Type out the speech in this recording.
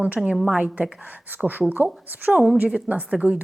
Łączenie majtek z koszulką z przełomu XIX i